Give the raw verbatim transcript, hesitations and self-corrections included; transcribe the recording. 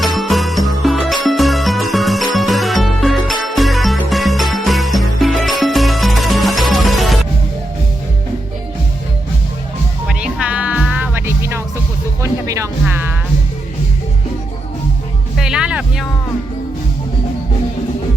สวัสดีค่ะสวัสดีพี่น้องสุขุสุขคนค่ะพี่น้องค่ะ เตยล่าเหรอพี่น้อง